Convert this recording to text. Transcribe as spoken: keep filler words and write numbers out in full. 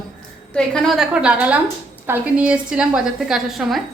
তো এখানেও দেখো লাগালাম, কালকে নিয়ে এসেছিলাম বাজার থেকে আসার সময়।